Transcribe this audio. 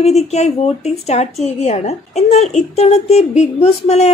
വിധിക്കായി voting start ചെയ്യുകയാണ്. എന്നാൽ ഇത്തവണത്തെ ബിഗ് ബോസ്.